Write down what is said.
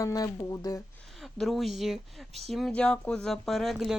Не буде. Друзі, всім дякую за перегляд.